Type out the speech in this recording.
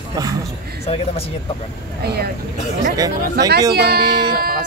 Soalnya kita masih nyetok kan. Iya. Oke, thank you Bang Bi.